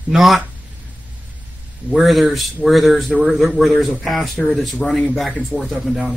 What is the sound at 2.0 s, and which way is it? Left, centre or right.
Speech, centre.